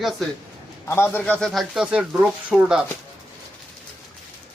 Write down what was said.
ঠিক আছে, আমাদের কাছে থাকতেছে ড্রপ শোল্ডার।